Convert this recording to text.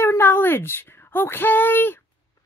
Their knowledge, okay?